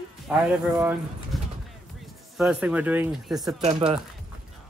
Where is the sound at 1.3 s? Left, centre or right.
Centre.